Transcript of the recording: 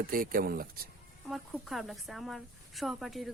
কেমন লাগছে? আমার খুব খারাপ লাগছে। আমার সহপাঠীর।